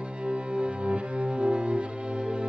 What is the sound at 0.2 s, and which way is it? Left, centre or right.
Music, right.